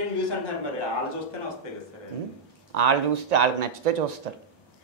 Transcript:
Views అంటారు, మరి వాళ్ళు చూస్తేనే వస్తాయి కదా సార్. వాళ్ళు చూస్తే వాళ్ళకి నచ్చితే చూస్తారు.